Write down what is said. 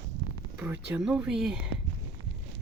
Протягнув її.